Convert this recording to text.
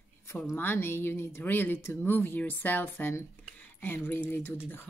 For money, you need really to move yourself and really do the